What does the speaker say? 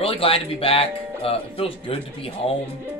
Really glad to be back. It feels good to be home.